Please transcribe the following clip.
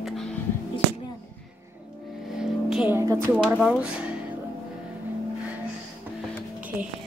Easy landed. Okay, I got two water bottles. Okay.